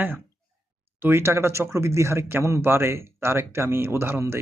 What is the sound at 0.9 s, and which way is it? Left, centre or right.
Speech, right.